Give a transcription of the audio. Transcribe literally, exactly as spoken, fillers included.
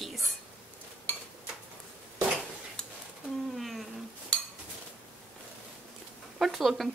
Peace. Mm. What's looking?